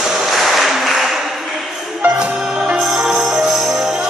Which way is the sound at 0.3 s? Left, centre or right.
Centre.